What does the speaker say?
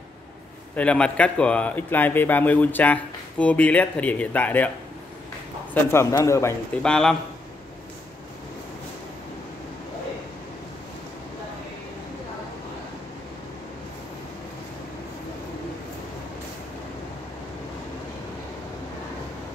Đây là mặt cắt của X-Light V30 Ultra Full bi LED thời điểm hiện tại đây ạ. Sản phẩm đang được bảnh tới 35.